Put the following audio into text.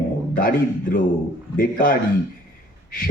দারিদ্র, বেকারি।